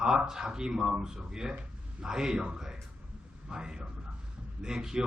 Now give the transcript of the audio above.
다 자기 마음속에 나의 영가예요. 나의 영가. 내 기억.